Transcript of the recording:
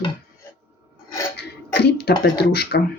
Кріп та петрушка.